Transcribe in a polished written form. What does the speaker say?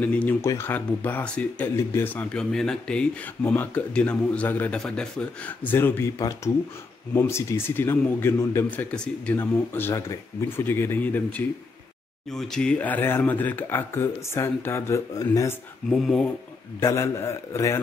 Ni ñu ngi koy xaar bu baax ci Ligue des Champions, mais nag tey moom ak Dinamo Zagreb dafa def 0 but partout. Moom City nag moo gënoon dem fekk ci Dinamo Zagreb. Bu ñu fa jógee, dañuy dem ci ñëw ci Real Madrid ak Shakhtar Donetsk, moom moo dalal Real.